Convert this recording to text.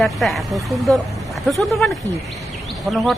একটা এত সুন্দর, এত সুন্দর মানে কি ঘন।